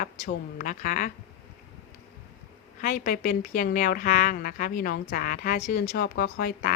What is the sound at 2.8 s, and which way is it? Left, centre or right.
A woman's voice, left.